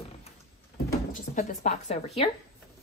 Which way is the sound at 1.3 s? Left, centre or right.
Left.